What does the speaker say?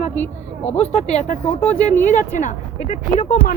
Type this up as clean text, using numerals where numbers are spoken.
কি অবস্থাতে একটা টোটো যে নিয়ে যাচ্ছে না, এটা কীরকম।